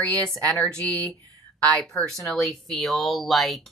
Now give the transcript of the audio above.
Energy, I personally feel like